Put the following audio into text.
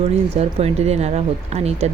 2 इंचावर point देणार आहोत आणि त्या.